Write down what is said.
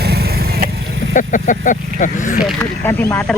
Kanti మాత్ర.